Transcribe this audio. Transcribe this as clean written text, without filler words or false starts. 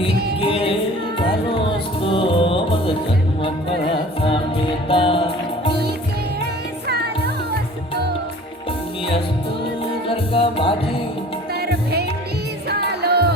केळे झालो असतो, मग जन्म फळाचा मिळता. मी केळे झालो असतो. मी असतो जर का भाजी. तर भेंडी झालो.